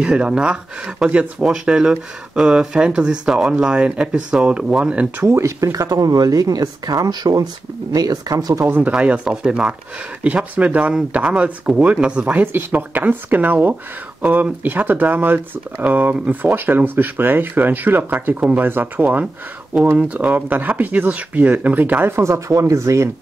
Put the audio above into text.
Danach, was ich jetzt vorstelle, Phantasy Star Online Episode 1 and 2. Ich bin gerade noch am Überlegen, es kam schon, nee, es kam 2003 erst auf den Markt. Ich habe es mir dann damals geholt und das weiß ich noch ganz genau. Ich hatte damals ein Vorstellungsgespräch für ein Schülerpraktikum bei Saturn und dann habe ich dieses Spiel im Regal von Saturn gesehen.